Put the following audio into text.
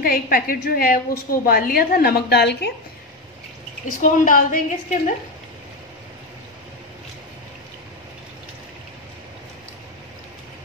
का एक पैकेट जो है वो उसको उबाल लिया था नमक डाल के, इसको हम डाल देंगे इसके अंदर।